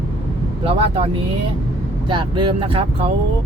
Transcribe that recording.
เพราะว่าตอนนี้จากเดิมนะครับเขา